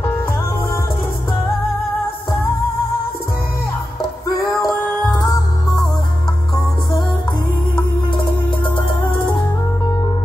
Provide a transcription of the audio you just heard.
Y ahora que estás aquí, veo el amor convertido en.